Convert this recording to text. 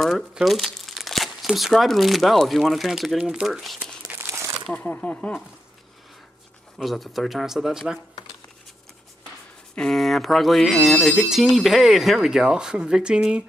codes. Subscribe and ring the bell if you want a chance of getting them first. Was that the third time I said that today? And Purugly and a Victini. Hey, there we go. Victini.